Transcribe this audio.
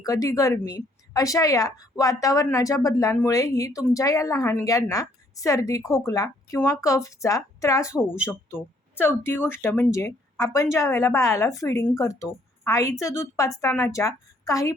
कधी गरमी, अशा या वातावरणाच्या बदलांमुळेही तुमच्या या लहानग्यांना सर्दी, खोकला किंवा कफचा त्रास होऊ शकतो. चौथी गोष्ट म्हणजे आपण ज्या वेळेला बाळाला फीडिंग करतो, आईचं दूध पाजतानाच्या काही.